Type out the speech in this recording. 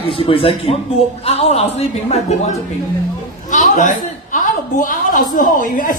是袂使去。我无阿欧老师那边，莫无我这边。阿欧老师，阿欧无阿欧老师好，因为爱。